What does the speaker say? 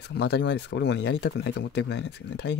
すか。まあ当たり前ですか。俺もね、やりたくないと思ってるくらいなんですけどね。大変。